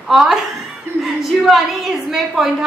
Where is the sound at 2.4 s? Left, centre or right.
Centre.